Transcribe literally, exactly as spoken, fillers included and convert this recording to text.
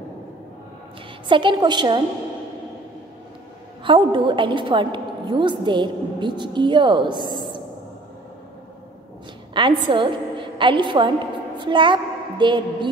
Second question, how do elephant use their big ears? Answer, elephant flap their big